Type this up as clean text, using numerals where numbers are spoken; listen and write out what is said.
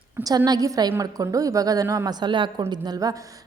ಚೆನ್ನಾಗಿ ಫ್ರೈ ಮಾಡಿಕೊಂಡು ಇವಾಗ ಅದನ್ನು ಆ ಮಸಾಲೆ ಹಾಕ್ಕೊಂಡಿದ್ನಲ್ವ.